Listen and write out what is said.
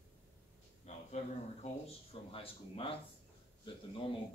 Now, if everyone recalls from high school math that the normal